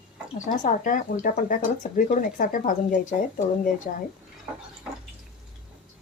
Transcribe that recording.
अशा सारख्या उलट्या पलट्या करत सगळीकडून एकसारख्या भाजून घ्यायच्या आहेत, तळून घ्यायच्या आहेत.